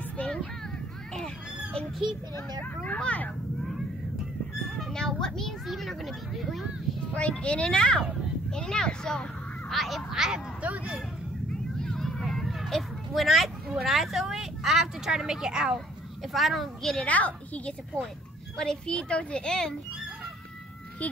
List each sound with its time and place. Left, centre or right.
0.2 s a sound: centre
2.6 s a child's voice: left
4.6 s a sound: centre
4.9 s a child's voice: centre
7.2 s a child's voice: left
9.7 s speech: centre
10.6 s speech: right
11.8 s vehicle: centre
13.7 s speech: centre
17.0 s a child's voice: left
17.9 s a child's voice: centre
21.0 s a child's voice: left